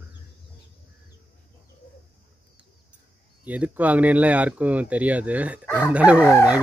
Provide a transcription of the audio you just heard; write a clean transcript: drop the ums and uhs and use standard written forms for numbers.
எதுக்கு வாங்கினேன்லாம் யாருக்கும் தெரியாது, இருந்தாலும் வாங்கி.